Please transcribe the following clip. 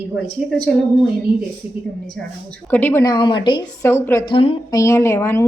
હોય છે. તો ચલો, હું એની રેસીપી તમને જણાવું છું. કઢી બનાવવા માટે સૌ પ્રથમ અહીંયા લેવાનું.